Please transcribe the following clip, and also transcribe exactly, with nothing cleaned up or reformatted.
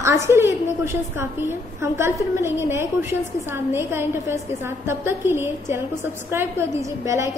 आज के लिए इतने क्वेश्चंस काफी हैं। हम कल फिर मिलेंगे नए क्वेश्चंस के साथ, नए करंट अफेयर्स के साथ। तब तक के लिए चैनल को सब्सक्राइब कर दीजिए, बेल आइकन।